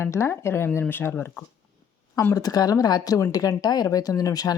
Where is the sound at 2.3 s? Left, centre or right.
Left.